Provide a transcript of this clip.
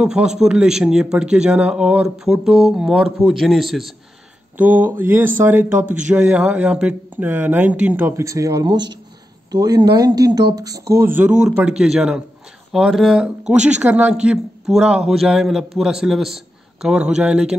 Phosphorylation ये पढ़ के जाना, और फोटोमॉर्फोजेनेसिस। तो ये सारे टॉपिक्स जो है यहाँ पे 19 टॉपिक्स है ऑलमोस्ट। तो इन 19 टॉपिक्स को ज़रूर पढ़ के जाना और कोशिश करना कि पूरा हो जाए, मतलब पूरा सिलेबस कवर हो जाए। लेकिन।